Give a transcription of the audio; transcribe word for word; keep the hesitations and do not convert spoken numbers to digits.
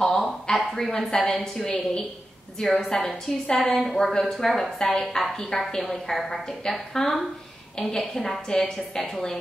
Call at three one seven, two eight eight, zero seven two seven or go to our website at peacock family chiropractic dot com and get connected to scheduling.